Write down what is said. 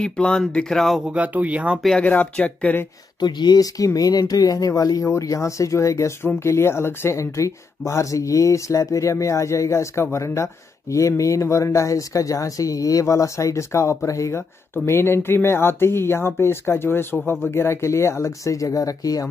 Plan दिख रहा होगा। तो यहाँ पे अगर आप चेक करें तो ये इसकी मेन एंट्री रहने वाली है और यहाँ से जो है गेस्ट रूम के लिए अलग से एंट्री बाहर से ये स्लैब एरिया में आ जाएगा। इसका वरंडा, ये मेन वरंडा है इसका, जहाँ से ये वाला साइड इसका अप रहेगा। तो मेन एंट्री में आते ही यहाँ पे इसका जो है सोफा वगैरह के लिए अलग से जगह रखी है।